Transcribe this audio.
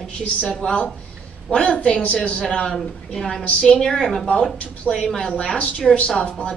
And she said, well, one of the things is that, you know, I'm a senior, I'm about to play my last year of softball.